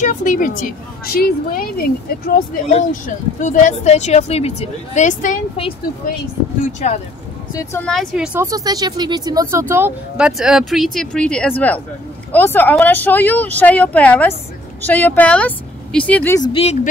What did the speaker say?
Of Liberty. She's waving across the ocean to that Statue of Liberty. They stand face to face to each other. So it's so nice here. It's also Statue of Liberty, not so tall, but pretty, pretty as well. Also, I want to show you Chaillot Palace. Chaillot Palace. You see this big,